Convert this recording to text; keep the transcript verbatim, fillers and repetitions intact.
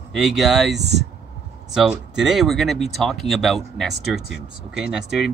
Hey guys, so today we're gonna be talking about nasturtiums. Okay, nasturtiums.